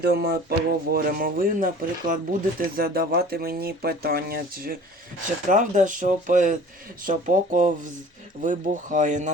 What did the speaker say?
Ми поговоримо. Ви, наприклад, будете задавати мені питання, чи правда, що Поко вибухає.